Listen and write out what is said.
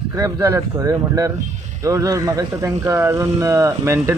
Scrap जाल्यात खरें म्हटल्यार जवळ जवळ म्हाका दिसता तांकां अजून मेंटेन.